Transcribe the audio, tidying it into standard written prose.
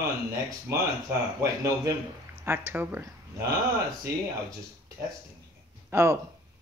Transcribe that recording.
Next month, huh? Wait, November. October. Nah, see, I was just testing you. Oh.